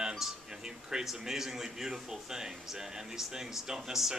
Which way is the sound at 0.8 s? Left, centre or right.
Centre.